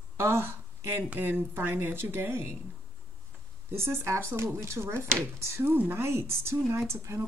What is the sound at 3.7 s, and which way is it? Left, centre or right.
Speech, right.